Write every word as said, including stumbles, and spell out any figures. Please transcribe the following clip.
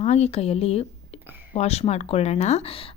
ಕೈಯಲ್ಲಿ ವಾಶ್ ಮಾಡ್ಕೊಳ್ಳೋಣ.